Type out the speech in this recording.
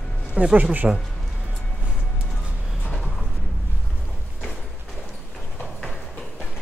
Nie, proszę, proszę.